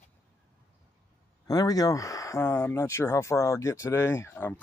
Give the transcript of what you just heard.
And there we go. I'm not sure how far I'll get today. I'm